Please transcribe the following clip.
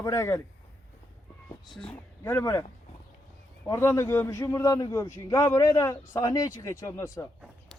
Buraya gelin. Siz gelin buraya. Oradan da görmüşüm, buradan da görmüşüm. Gel buraya da sahneye çık hiç olmazsa.